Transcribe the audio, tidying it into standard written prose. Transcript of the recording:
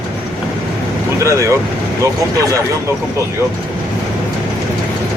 Pudra da yok. Lokum tozu arıyorum, lokum tozu yok.